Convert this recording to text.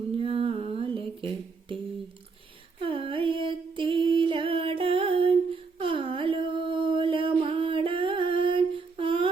ഊഞ്ഞാല കെട്ടി. ആയത്തിലാടാൻ ആലോലമാടാൻ.